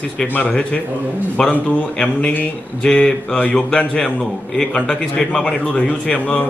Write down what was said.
સ્ટેટમાં રહે છે, પરંતુ એમની જે યોગદાન છે એમનું એ કંટકી સ્ટેટમાં પણ એટલું રહ્યું છે. એમનો.